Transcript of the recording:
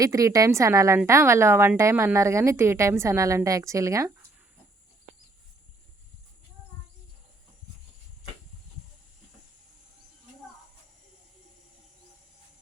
3 times అనాలంట. వాళ్ళు 1 time అన్నారు కానీ 3 టైమ్స్ అనాలంట యాక్చువల్గా.